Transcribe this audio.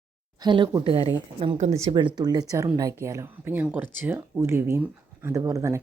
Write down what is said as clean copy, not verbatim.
Hello കൂട്ടുകാരെ, നമുക്കെന്ന് വെച്ചാൽ വെളുത്തുള്ളി അച്ചാർ ഉണ്ടാക്കിയാലോ. അപ്പം ഞാൻ കുറച്ച് ഉലുവയും അതുപോലെ തന്നെ.